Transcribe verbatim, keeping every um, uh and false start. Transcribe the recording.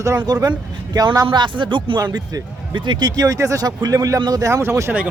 ধারণ করবেন, কেননা আমরা আস্তে আস্তে ঢুকবো আর ভিতরে ভিতরে কি কি হইতেছে সব খুললে মুললে আপনাকে দেখামু, সমস্যা নাই।